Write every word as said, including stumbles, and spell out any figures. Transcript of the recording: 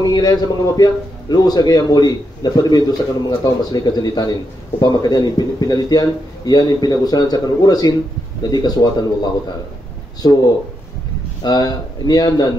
Pangilayan sa mga mapya, luo sa gaya muli na padumito sa kanong mga tao maslika jalitanin upama kanyan pinalitian iyan yung pinagusahan sa kanong orasin na di kasuwatan ng Allah Ta'ala. So uh, niyan.